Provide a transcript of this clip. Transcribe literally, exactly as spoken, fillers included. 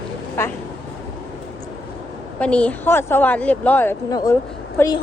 ไป วันนี้ฮอดสวรรค์เรียบร้อยแล้วพี่น้องเอ้ยพอดี.